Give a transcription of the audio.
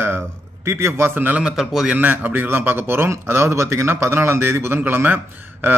TTF Vasan நிலைமை தற்போது என்ன அப்படிங்கிறதான் பார்க்க போகிறோம். அதாவது பார்த்தீங்கன்னா 14ஆம் தேதி புதன்கிழமை.